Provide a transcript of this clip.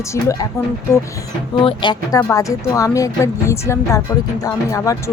ছিল। এখন তো 1টা বাজে। তো আমি একবার গিয়েছিলাম, তারপরে কিন্তু আমি আবার।